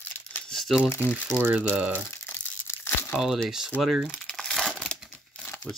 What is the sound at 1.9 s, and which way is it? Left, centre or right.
Crumpling, left.